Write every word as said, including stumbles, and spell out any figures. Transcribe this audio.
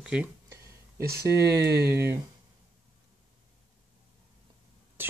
Ok? Ese.